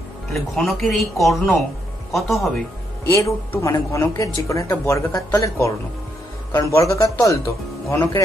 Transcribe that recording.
তাহলে ঘনকের এই কর্ণ কত হবে? এ রুট টু, মানে ঘনকের যে কোনো একটা বর্গাকার তলের কর্ণ, কারণ বর্গাকার তল তো ঘনকের।